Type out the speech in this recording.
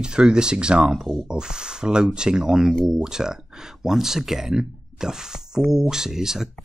Through this example of floating on water, once again, the forces are